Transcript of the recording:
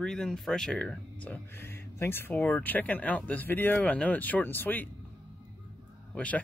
Breathing fresh air. So thanks for checking out this video. I know it's short and sweet. Wish I